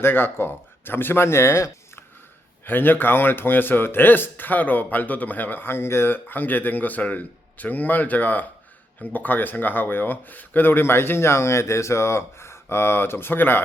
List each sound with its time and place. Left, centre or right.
0.0 s speech: left
2.6 s speech: left